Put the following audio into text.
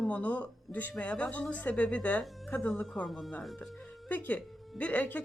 Hormonu düşmeye başlıyor. Bunun sebebi de kadınlık hormonlarıdır. Peki bir erkek